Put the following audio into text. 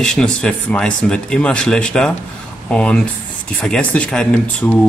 Gedächtnis für meisten wird immer schlechter und die Vergesslichkeit nimmt zu.